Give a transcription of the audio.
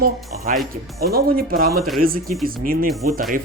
Гайки. Оновлені параметри ризиків і зміни в тариф.